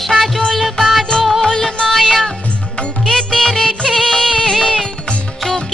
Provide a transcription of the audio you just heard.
সাজল বাদল মায়া বুকেতে রেখে।